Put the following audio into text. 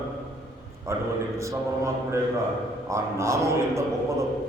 అటువంటి కృష్ణ పరమాత్ముడి యొక్క ఆ నామం ఎంత గొప్పదో.